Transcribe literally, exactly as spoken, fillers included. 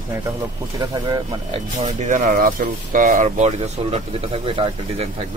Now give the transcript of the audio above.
এটা হলো কুচিটা থাকবে মানে এক ধরনের ডিজাইন, আর আঁচলটা আর বডিতে শোল্ডারটা যেটা থাকবে এটা একটা ডিজাইন থাকবে।